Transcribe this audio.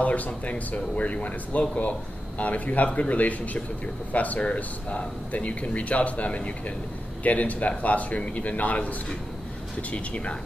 Or something, so where you went is local. If you have good relationships with your professors, then you can reach out to them and you can get into that classroom even not as a student to teach Emacs.